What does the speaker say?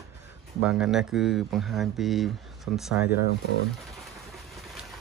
បាទថ្ងៃនេះគឺបង្ហាញពីសន្សាយទៀតហើយបងប្អូន។